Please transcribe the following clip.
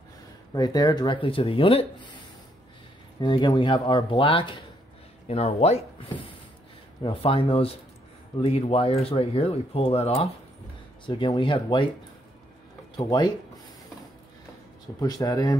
right there directly to the unit. And again, we have our black and our white. We're gonna find those lead wires right here. We pull that off. So again, we had white to white. So push that in.